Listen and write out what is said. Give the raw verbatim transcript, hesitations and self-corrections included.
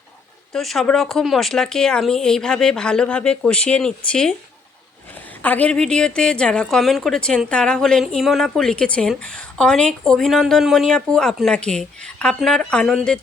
তো সব রকম মশলাকে আমি এইভাবে ভালোভাবে কষিয়ে নিচ্ছি। আগের ভিডিওতে যারা কমেন্ট করেছেন তারা হলেন ইমন আপু লিখেছেন, অনেক অভিনন্দন মণি আপু আপনাকে, আপনার আনন্দের।